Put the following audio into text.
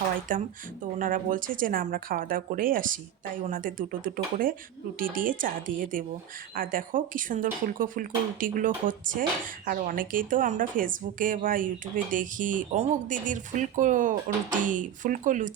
খাওয়াইতাম। তো ওনারা বলছে যে না, আমরা খাওয়া দাওয়া করেই আসি, তাই ওনাদের দুটো দুটো করে রুটি দিয়ে চা দিয়ে দেব। আর দেখো কি সুন্দর ফুলকো ফুলকো রুটিগুলো হচ্ছে। আর অনেকেই তো আমরা ফেসবুকে বা ইউটিউবে দেখি অমুক দিদির ফুলকো রুটি, ফুলকো লুচি।